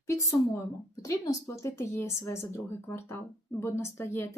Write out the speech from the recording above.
Підсумуємо, потрібно сплатити ЄСВ за другий квартал, бо настає.